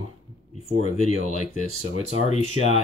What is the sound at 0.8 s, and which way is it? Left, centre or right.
Speech, left.